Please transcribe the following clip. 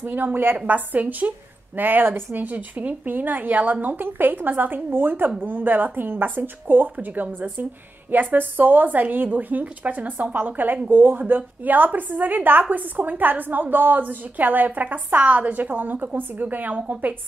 É uma mulher bastante, né, ela é descendente de Filipina e ela não tem peito, mas ela tem muita bunda, ela tem bastante corpo, digamos assim. E as pessoas ali do rink de patinação falam que ela é gorda. E ela precisa lidar com esses comentários maldosos de que ela é fracassada, de que ela nunca conseguiu ganhar uma competição.